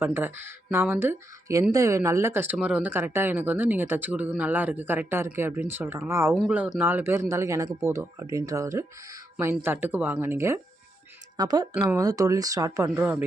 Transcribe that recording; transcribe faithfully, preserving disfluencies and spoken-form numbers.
பண்ணுறேன். நான் வந்து எந்த நல்ல கஸ்டமர் வந்து கரெக்டாக எனக்கு வந்து நீங்கள் தைச்சி கொடுக்குறது நல்லா இருக்குது, கரெக்டாக இருக்குது அப்படின்னு சொல்கிறாங்களோ அவங்கள ஒரு நாலு பேர் இருந்தாலும் எனக்கு போதும் அப்படின்ற ஒரு மைண்ட் தாட்டுக்கு வாங்க நீங்கள். அப்போ நம்ம வந்து தொழில் ஸ்டார்ட் பண்ணுறோம். அப்படி.